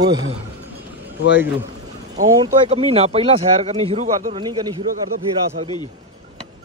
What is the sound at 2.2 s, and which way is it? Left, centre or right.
Speech, centre.